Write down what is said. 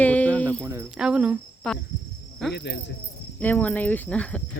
అవును, నేను మొన్న చూసిన.